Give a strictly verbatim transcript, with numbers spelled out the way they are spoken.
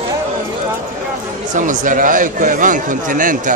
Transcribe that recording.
Samo za raju koja je van kontinenta.